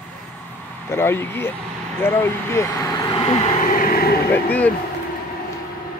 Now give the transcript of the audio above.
That all you get? That all you get? Was that good?